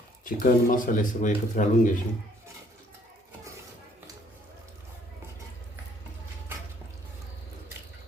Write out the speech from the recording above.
Chicken, मसाले सर्व एकत्र हलवून घ्यायचे.